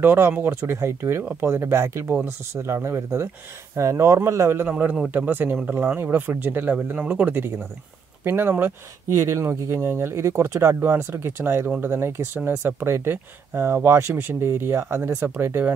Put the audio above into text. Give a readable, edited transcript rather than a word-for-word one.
ഡോറാകുമ്പോൾ കുറച്ചുകൂടി ഹൈറ്റ് വരും. അപ്പോൾ അതിന്റെ ബാക്കിൽ പോകുന്ന സിസ്റ്റത്തിലാണ് വരുന്നത്. നോർമൽ ലെവലിൽ നമ്മളൊരു 150 സെൻറ്റിമീറ്ററിലാണ് ഇവിടെ ഫ്രിഡ്ജിന്റെ ലെവലിൽ നമ്മൾ കൊടുത്തിരിക്കുന്നത്. പിന്നെ നമ്മൾ ഈ ഏരിയയിൽ നോക്കിക്കഴിഞ്ഞ് കഴിഞ്ഞാൽ ഇത് കുറച്ചുകൂടി അഡ്വാൻസ്ഡ് കിച്ചൺ ആയതുകൊണ്ട് തന്നെ കിച്ചണിന് സെപ്പറേറ്റ് വാഷിംഗ് മെഷീന്റെ ഏരിയ, അതിന്റെ സെപ്പറേറ്റ്.